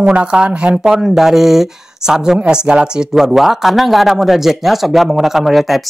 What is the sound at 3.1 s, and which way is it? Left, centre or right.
A man's voice, centre.